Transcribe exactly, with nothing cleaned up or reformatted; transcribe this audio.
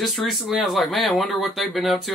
Just recently, I was like, man, I wonder what they've been up to.